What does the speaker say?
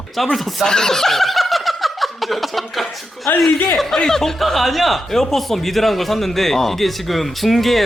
짭을 샀어. 심지어 정가 주고. 아니 이게 아니 정가가 아니야. 에어포스 원 미드라는 걸 샀는데 이게 지금 중개.